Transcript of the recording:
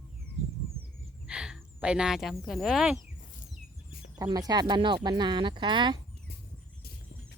ไปนาจ้ะเพื่อนเอ้ย ธรรมชาติบ้านนอกบ้านนานะคะ